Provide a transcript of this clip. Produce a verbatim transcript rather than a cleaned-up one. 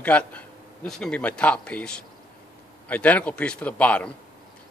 Got, this is gonna be my top piece, identical piece for the bottom.